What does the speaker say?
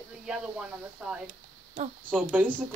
The yellow one on the side. No. So basically.